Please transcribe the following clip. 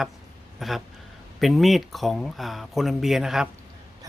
นะครับ เป็นมีดของโคลัมเบียนะครับ